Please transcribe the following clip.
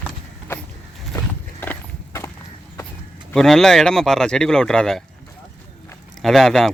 ஒரு நல்ல இடமா பாடுறா, செடிக்குள்ளே விட்டுறாத. அதான் அதான்.